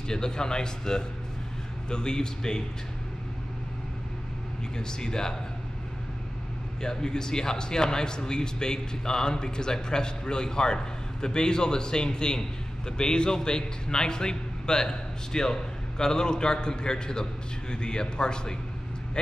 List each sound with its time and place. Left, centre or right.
0.1 s a man's voice: centre
4.7 s a man's voice: centre
6.8 s a man's voice: centre